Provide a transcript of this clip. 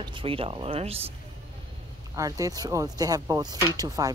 $3. Are they? Oh, they have both $3 to $5.